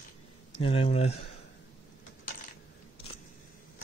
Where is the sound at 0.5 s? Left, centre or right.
Left.